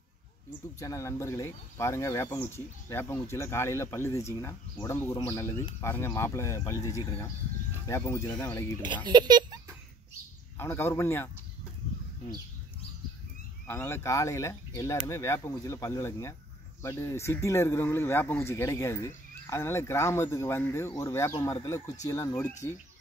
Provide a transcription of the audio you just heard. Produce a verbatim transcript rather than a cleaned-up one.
YouTube channel நண்பர்களே பாருங்கள், வேப்பங்குச்சி. வேப்பங்குச்சியில் காலையில் பல்லு தேய்ச்சிங்கன்னா உடம்புக்கு ரொம்ப நல்லது. பாருங்கள், மாப்பிள்ளை பல்லு தேய்ச்சிட்டு இருக்கான், வேப்பங்குச்சியில் தான் விளக்கிட்டு இருக்கான். அவனை கவர் பண்ணியா? ம். அதனால் காலையில் எல்லாருமே வேப்பங்குச்சியில் பல்லு விளக்குங்க. பட்டு சிட்டியில் இருக்கிறவங்களுக்கு வேப்பங்குச்சி கிடைக்காது. அதனால் கிராமத்துக்கு வந்து ஒரு வேப்ப மரத்தில் குச்சியெல்லாம் நொடிச்சு.